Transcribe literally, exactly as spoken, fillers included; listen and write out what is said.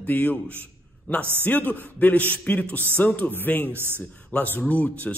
Deus, nascido del Espírito Santo, vence las lutas.